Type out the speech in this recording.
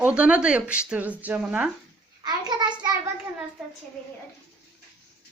Odana da yapıştırırız camına. Arkadaşlar bakın nasıl çeviriyorum.